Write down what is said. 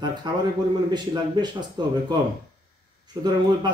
তার খাবারের পরিমাণ বেশি লাগবে, স্বাস্থ্য হবে কম। সুতরাং ওই